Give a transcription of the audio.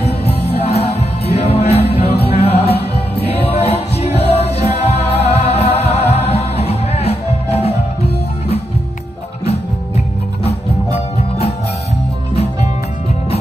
Yêu em nồng nàn, yêu em chứa chan.